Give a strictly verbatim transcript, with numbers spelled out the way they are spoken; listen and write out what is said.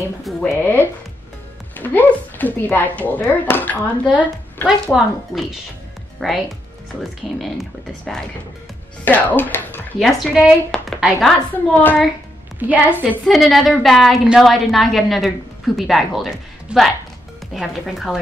With this poopy bag holder that's on the Lifelong leash, right? So this came in with this bag. So yesterday I got some more. Yes, it's in another bag. No, I did not get another poopy bag holder, but they have different colors.